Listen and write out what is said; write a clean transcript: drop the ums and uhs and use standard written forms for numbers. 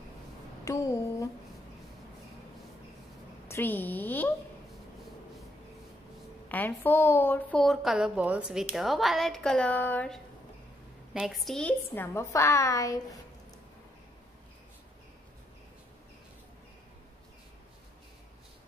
2, 3 and 4. 4 color balls with a violet color. Next is number 5.